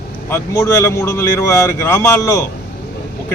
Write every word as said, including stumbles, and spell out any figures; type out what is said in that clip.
పదమూడు వేల మూడు వందల ఇరవై ఆరు గ్రామాల్లో.